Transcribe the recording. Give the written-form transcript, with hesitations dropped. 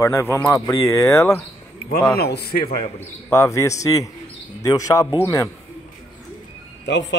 Agora nós vamos abrir ela. Vamos não, você vai abrir. Pra ver se deu chabu mesmo. Então.